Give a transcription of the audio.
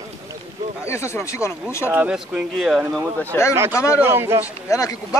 Hiyo sasa unamshika unamrusha tu. Ah, mimi sikuingia, nimemuuza shati. Yaani unamkamata unamrusha. Yaani akikubali.